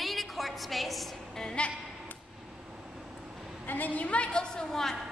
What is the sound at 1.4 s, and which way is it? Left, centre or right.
Speech, centre.